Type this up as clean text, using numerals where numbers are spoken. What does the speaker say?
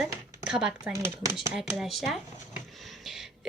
Kabaktan yapılmış arkadaşlar.